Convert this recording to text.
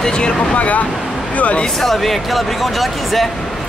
Ter dinheiro pra pagar. Viu, a Alice, ela vem aqui, ela briga onde ela quiser.